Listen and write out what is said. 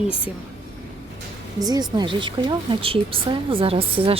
8. Зі знижечкою чіпси зараз за